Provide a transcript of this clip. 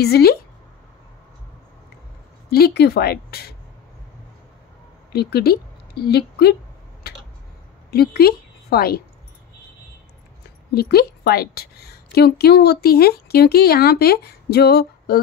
Easily liquefied, liquefied. क्यों होती हैं? क्योंकि यहाँ पे जो